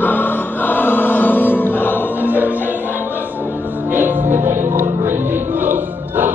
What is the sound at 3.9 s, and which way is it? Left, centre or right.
Music, right.